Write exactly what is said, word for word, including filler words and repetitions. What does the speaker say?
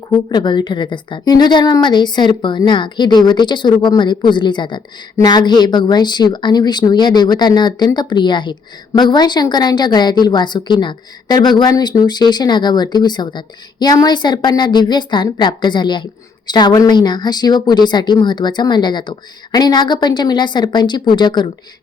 खूप प्रभावी ठरत असतात. हिंदू धर्मामध्ये सर्प, नाग हे देवतेच्या स्वरूपामध्ये पूजले जातात. नाग हे भगवान शिव आणि विष्णू या देवतांना अत्यंत प्रिय आहेत. भगवान शंकरांच्या गळ्यातील वासुकी नाग तर भगवान विष्णू शेषनागावरती विसवतात. यामुळे सर्पांना दिव्य स्थान प्राप्त झाले आहे. श्रावण महिना हा शिवपूजेसाठी महत्त्वाचा मानला जातो आणि नागपंचमीला सर्पांची पूजा करून.